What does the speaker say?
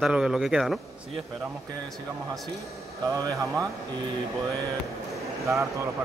Lo que queda, ¿no? Sí, esperamos que sigamos así, cada vez a más y poder ganar todos los partidos.